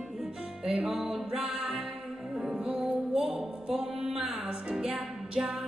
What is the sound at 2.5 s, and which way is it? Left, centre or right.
Music, right.